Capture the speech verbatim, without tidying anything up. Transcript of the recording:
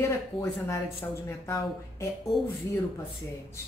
Primeira coisa na área de saúde mental é ouvir o paciente.